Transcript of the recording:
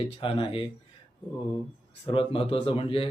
छान आहे. सर्वात महत्त्वाचं म्हणजे.